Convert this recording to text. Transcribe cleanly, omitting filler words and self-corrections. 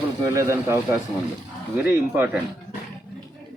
వెళ్ళేదానికి అవకాశం ఉంది. Very important.